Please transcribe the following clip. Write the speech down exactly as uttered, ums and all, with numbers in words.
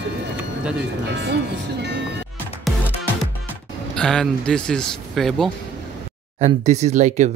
That is nice. And this is Febo. And this is like a